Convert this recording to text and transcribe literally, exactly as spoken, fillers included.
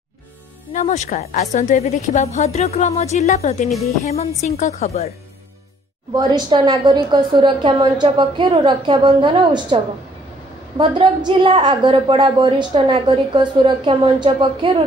ନମସ୍କାର, ଆସନ୍ତୁ ଏବେ ଦେଖିବା ଭଦ୍ରକରୁ ଆମ ଜିଲ୍ଲା ପ୍ରତିନିଧି ହେମନ୍ତ ସିଂଙ୍କ ଖବର। ବରିଷ୍ଠ ନାଗରିକ ସୁରକ୍ଷା ମଞ୍ଚ ପକ୍ଷରୁ ରକ୍ଷାବନ୍ଧନ ଉତ୍ସବ। ଭଦ୍ରକ ଜିଲ୍ଲା ଆଗରପଡ଼ା ବରିଷ୍ଠ ନାଗରିକ ସୁରକ୍ଷା ମଞ୍ଚ ପକ୍ଷରୁ।